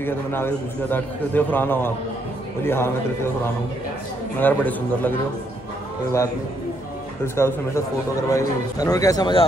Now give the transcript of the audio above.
तो मैंने आगे से पूछ लिया था कृतिका खुराना हो आप? बोली हाँ मैं कृतिका खुराना हूँ। मैं यार बड़े सुंदर लग रहे हो, कोई बात नहीं। फिर उसके बाद उसने मेरे साथ फोटो करवाई। तनवर कैसा मज़ा?